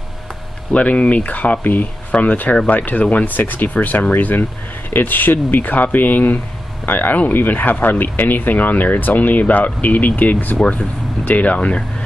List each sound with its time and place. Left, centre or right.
0.7 s speech: left
2.5 s speech: left
2.8 s speech: left
10.6 s speech: left
11.2 s speech: left